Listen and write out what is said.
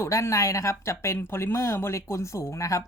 ด้านในนะครับ จะเป็นโพลิเมอร์โมเลกุลสูงนะครับ